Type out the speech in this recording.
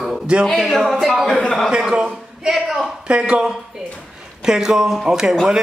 Dill pickle. Pickle. Pickle. Pickle. Pickle. Okay, what